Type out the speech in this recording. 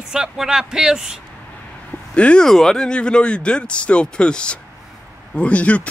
Up when I piss. Ew, I didn't even know you did still piss. Will you